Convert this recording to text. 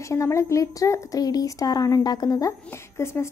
പക്ഷേ നമ്മൾ glitter 3D സ്റ്റാറാണ് ഉണ്ടാക്കുന്നത്. ക്രിസ്മസ്.